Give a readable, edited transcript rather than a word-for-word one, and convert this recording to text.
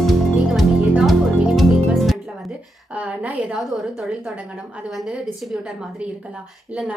நீங்கள் வந்து ஏதாவது ஒரு மினிமம் இன்வெஸ்ட்மெண்ட்ல வந்து நான் ஏதாவது ஒரு தொழில் தொடங்கணும். அது வந்து டிஸ்ட்ரிபியூட்டர் மாதிரி இருக்கலாம், இல்லை.